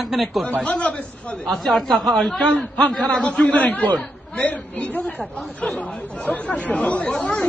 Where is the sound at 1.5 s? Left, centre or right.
Centre.